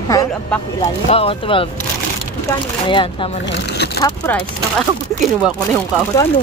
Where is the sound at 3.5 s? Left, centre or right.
Left.